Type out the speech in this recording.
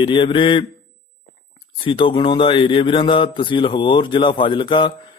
ایریا ویرے سیتو گنوں دا ایریا ویراں دا، تحصیل ہبور، ضلع فاضلکا۔